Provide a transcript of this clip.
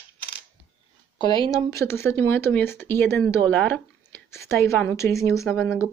Kolejną, przedostatnią monetą jest 1 dolar z Tajwanu, czyli z nieuznawanego